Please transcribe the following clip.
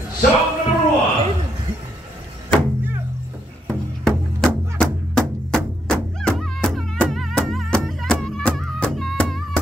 Song number 1.